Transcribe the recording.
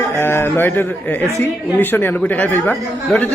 লয়েডের AC 1999 টাকায় পাইবা। লয়েডের।